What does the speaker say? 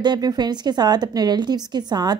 अपने फ्रेंड्स के साथ, अपने रिलेटिव्स के साथ।